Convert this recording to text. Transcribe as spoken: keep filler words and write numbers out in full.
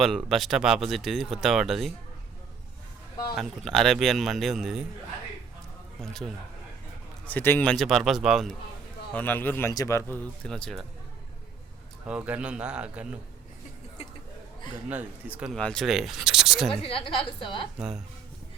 Bus stop opposite ఇది కొత్తగా పడ్డది అనుకుంటున్నా. అరేబియన్ మండి ఉంది ఇది. మంచిగా ఉంది సిట్టింగ్, మంచి పర్పస్ బాగుంది. ఓ నలుగురు మంచి పర్పస్ తినొచ్చు ఇక్కడ. ఓ గన్ను ఉందా? ఆ గన్ను గన్ను అది తీసుకొని కాల్చుడే. నన్ను కాలుస్తావా? ఆ.